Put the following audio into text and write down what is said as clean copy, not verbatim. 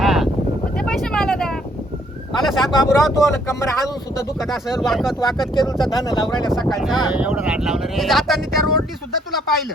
मग ते पैसे मला द्या. मला सांग बाबूराव, तो कंबर अजून सुद्धा दुखत असेल, वाकत वाकत केरूचा धन लावरायला सकाळचा. एवढं राड लावलं रे. मी जाताना त्या रोडनी सुद्धा तुला पाहिलं.